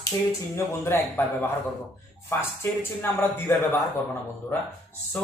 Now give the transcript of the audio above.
চিহ্ন বন্ধুরা একবার ব্যবহার করব, ফার্স্টের চিহ্ন আমরা দুইবার ব্যবহার করবো না বন্ধুরা। সো।